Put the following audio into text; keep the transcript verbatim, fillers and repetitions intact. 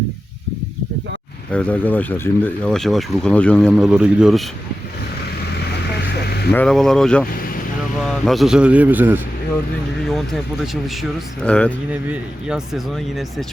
Evet arkadaşlar, şimdi yavaş yavaş Furkan Hoca'nın yanına doğru gidiyoruz. Merhabalar hocam. Merhaba. Nasılsınız, iyi misiniz? Gördüğün gibi yoğun tempoda çalışıyoruz. Evet. Ee, yine bir yaz sezonu, yine seçim.